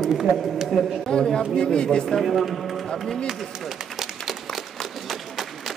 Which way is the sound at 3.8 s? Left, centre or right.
Centre.